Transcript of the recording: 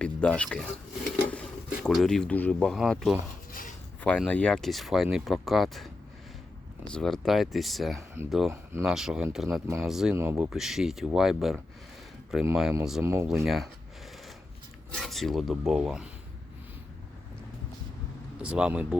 Піддашки. Кольорів дуже багато, файна якість, файний прокат. Звертайтеся до нашого інтернет-магазину або пишіть у Viber. Приймаємо замовлення цілодобово. З вами був.